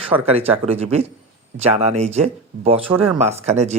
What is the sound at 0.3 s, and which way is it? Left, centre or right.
Speech, right.